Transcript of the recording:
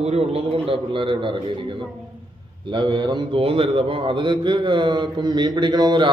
ഉള്ളത് കൊണ്ടാണ് പിള്ളേരെ ഇവിടെ ഇറങ്ങിയിരിക്കുന്നത്, അല്ല വേറെ ഒന്നും തോന്നരുത്. അപ്പം അതുങ്ങൾക്ക് ഇപ്പം മീൻ പിടിക്കണമെന്നൊരു.